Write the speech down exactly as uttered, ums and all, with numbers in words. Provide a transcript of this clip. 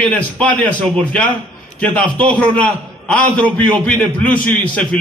Είναι σπάνια σε ομορφιά και ταυτόχρονα άνθρωποι οι οποίοι είναι πλούσιοι σε φιλ...